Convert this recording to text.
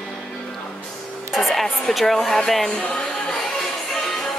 This is espadrille heaven.